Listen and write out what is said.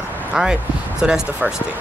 All right, so that's the first thing.